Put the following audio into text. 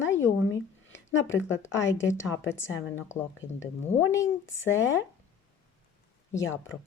Знайомі. Наприклад, I get up at 7 o'clock in the morning – це я.